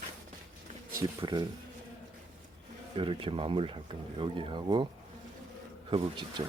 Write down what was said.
지프를 이렇게 마무리를 할 겁니다. 여기하고 허벅지 쪽.